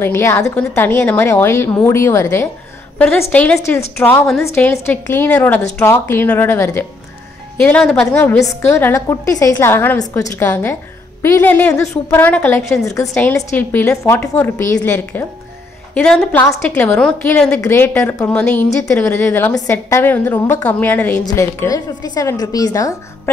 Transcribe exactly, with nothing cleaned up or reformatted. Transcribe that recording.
இல்லையா, அதுக்கு வந்து தனியாக இந்த மாதிரி ஆயில் மூடியும் வருது. அப்புறம் வந்து stainless steel straw வந்து ஸ்டெயின்லெஸ் ஸ்டீல் க்ளீனரோட, அந்த ஸ்ட்ரா க்ளீனரோட வருது. இதெல்லாம் வந்து பார்த்திங்கன்னா விஸ்க்கு நல்லா குட்டி சைஸில் அழகான விஸ்க் வச்சுருக்காங்க. பீலர்லேயே வந்து சூப்பரான கலெக்ஷன்ஸ் இருக்குது. Stainless steel peeler forty four ருபீஸில் இருக்குது. இது வந்து பிளாஸ்டிக்கில் வரும். கீழே வந்து கிரேட்டர், அப்புறம் வந்து இஞ்சி திருவுறது, இதெல்லாமே செட்டாகவே வந்து ரொம்ப கம்மியான ரேஞ்சில் இருக்குது. Fifty seven rupees தான்.